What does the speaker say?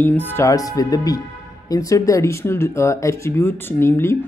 Name starts with the B. Insert the additional attribute, namely.